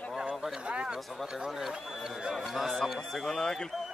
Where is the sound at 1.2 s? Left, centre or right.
Centre.